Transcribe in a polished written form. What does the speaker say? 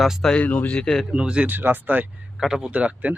রাস্তায় নবীজির রাস্তায় কাঁটা পুঁতে রাখতেন।